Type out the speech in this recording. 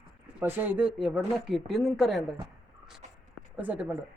പക്ഷേ ഇത് എവിടെ നിന്നാണ് കിട്ടിയെന്ന് നിങ്ങൾക്കറിയണ്ടേ? ഒരു സെറ്റപ്പ് ഉണ്ട്.